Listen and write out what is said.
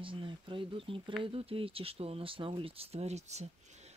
Не знаю, пройдут, не пройдут. Видите, что у нас на улице творится.